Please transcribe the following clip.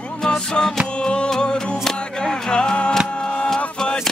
O nosso amor, uma garrafa.